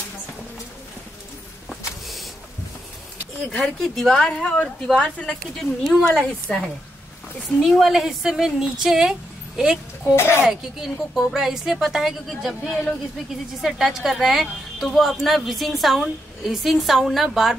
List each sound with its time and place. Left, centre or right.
3.5 s speech: centre
4.8 s a woman's voice: centre
9.6 s a sound: centre
10.1 s a child's voice: left
10.8 s a woman's voice: centre